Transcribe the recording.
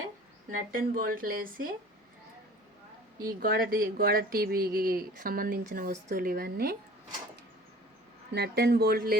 Nut and బోల్ట్లు వేసి ఈ గోడ టీవీకి సంబంధించిన వస్తువులు ఇవన్నీ నట్ అండ్ బోల్ట్లు.